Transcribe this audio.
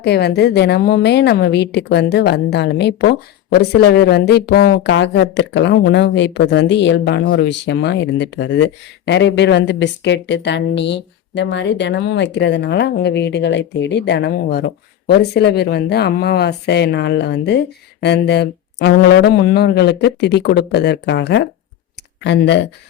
வந்து தினமுமே நம்ம வீட்டுக்கு வந்து வந்தாலுமே இப்போது ஒரு சில பேர் வந்து இப்போ காகத்திற்கெல்லாம் உணவு வைப்பது வந்து இயல்பான ஒரு விஷயமா இருந்துட்டு வருது. நிறைய பேர் வந்து பிஸ்கெட்டு, தண்ணி இந்த மாதிரி தினமும் வைக்கிறதுனால அவங்க வீடுகளை தேடி தினமும் வரும். ஒரு சில பேர் வந்து அமாவாசை நாளில் வந்து அந்த அவங்களோட முன்னோர்களுக்கு திதி கொடுப்பதற்காக அந்த